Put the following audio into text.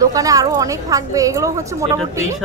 দোকানে আরো অনেক থাকবে। এগুলো হচ্ছে মোটামুটি।